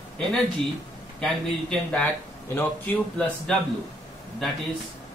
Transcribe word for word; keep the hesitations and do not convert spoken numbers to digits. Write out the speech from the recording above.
Energy can be written that you know Q plus W, that is.